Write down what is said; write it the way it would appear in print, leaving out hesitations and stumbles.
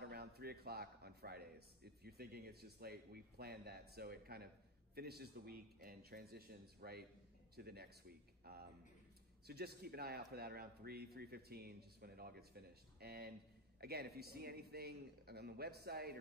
Around 3 o'clock on Fridays. If you're thinking it's just late, we planned that so it kind of finishes the week and transitions right to the next week. So just keep an eye out for that around 3, 3:15, just when it all gets finished. And again, if you see anything on the website.